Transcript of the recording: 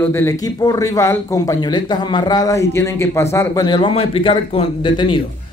Los del equipo rival con pañoletas amarradas y tienen que pasar, bueno, ya lo vamos a explicar con detenido.